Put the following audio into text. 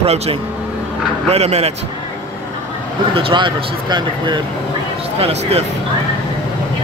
Approaching. Wait a minute. Look at the driver. She's kind of weird. She's kind of stiff.